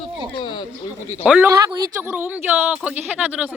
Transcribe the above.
찍어야 얼굴이 나. 얼른 하고 이쪽으로 옮겨. 거기 해가 들어서.